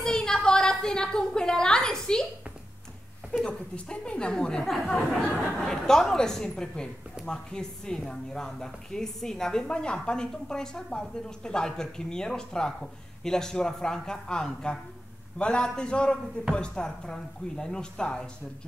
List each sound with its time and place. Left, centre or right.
0.0 s a woman's voice: centre
3.4 s a woman's voice: centre